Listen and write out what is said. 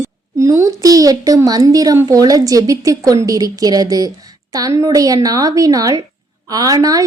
108 மந்திரம் போல ஜெபித்து கொண்டிருக்கிறது தன்னுடைய நாவினால். ஆனால்.